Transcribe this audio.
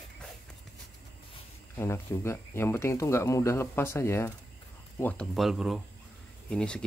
Enak juga. Yang penting itu nggak mudah lepas saja. Wah, tebal bro. Ini sekitar.